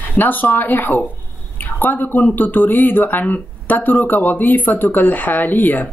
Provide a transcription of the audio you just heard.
نصائح. قد كنت تريد أن تترك وظيفتك الحالية.